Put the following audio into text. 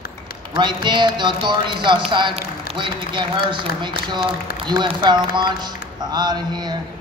Right there, the authorities outside waiting to get her, so make sure you and Pharoahe Monch are out of here.